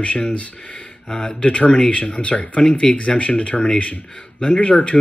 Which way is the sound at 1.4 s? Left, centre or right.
Left.